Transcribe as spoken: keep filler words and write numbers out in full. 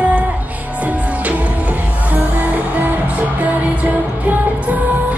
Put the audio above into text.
상상해 더 많은 말 없이 거리 좁혀도.